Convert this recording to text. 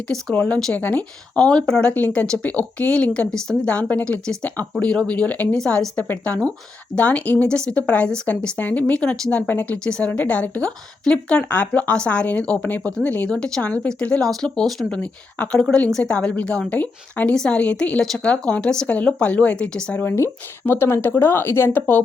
Scroll down చేయగానే all product link అని చెప్పి ఒకే లింక్ కనిపిస్తుంది. దానిపైన క్లిక్ చేస్తే అప్పుడు ఈరోజు వీడియోలో ఎన్ని సారీస్ అయితే పెడతాను దాని images with prices కనిపిస్తాయండి. మీకు నచ్చిన దానిపైన క్లిక్ చేశారంటే డైరెక్ట్గా ఫ్లిప్కార్ట్ యాప్లో ఆ సారీ అనేది ఓపెన్ అయిపోతుంది. లేదు అంటే ఛానల్ పేజ్కి వెళ్తే లాస్ట్లో పోస్ట్ ఉంటుంది, అక్కడ కూడా లింక్స్ అయితే అవైలబుల్గా ఉంటాయి. అండ్ ఈ సారీ అయితే ఇలా చక్కగా కాంట్రాస్ట్ కలర్లో పళ్ళు అయితే ఇచ్చేసారు అండి. మొత్తం అంతా కూడా ఇది అంతా.